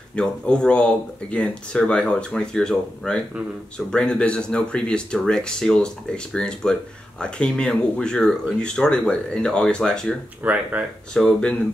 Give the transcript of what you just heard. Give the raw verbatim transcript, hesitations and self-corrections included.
You know, overall, again, everybody held twenty-three years old, right? Mm-hmm. So brand new business, no previous direct sales experience, but I came in, what was your, and you started, what, end of August last year? Right, right. So been